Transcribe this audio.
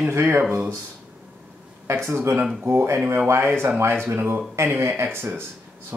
Variables, x is going to go anywhere y is and y is going to go anywhere x is. So